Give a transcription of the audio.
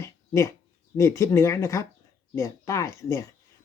เนี่ยนี่ทิศเหนือนะครับ เนี่ยใต้เนี่ย